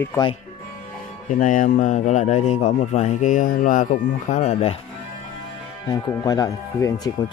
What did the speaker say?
Quay. Hiện nay em có lại đây thì có một vài cái loa cũng khá là đẹp. Em cũng quay lại quý vị anh chị cô.